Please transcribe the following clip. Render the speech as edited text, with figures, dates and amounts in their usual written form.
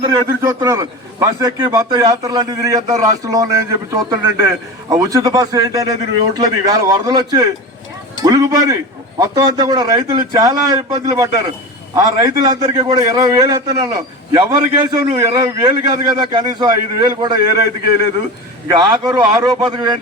అందరూ ఎదురు చూస్తున్నారు. బస్సు ఎక్కి మొత్తం యాత్రలన్నీ తిరిగేస్తారు రాష్ట్రంలో ఉన్నాయని చెప్పి చూస్తుంటే ఆ ఉచిత బస్సు ఏంటి అనేది నువ్వు ఇవ్వట్లేదు. ఈవేళ వరదలు వచ్చి మునిగిపోయి మొత్తం అంతా కూడా రైతులు చాలా ఇబ్బందులు పడ్డారు. ఆ రైతులందరికీ కూడా 20,000 ఎత్తున్నాను. ఎవరికి వేసావు నువ్వు? 20,000 కాదు కదా, కనీసం 5,000 కూడా ఏ రైతుకి వేయలేదు. ఇక ఆఖరు ఆరో పథకం.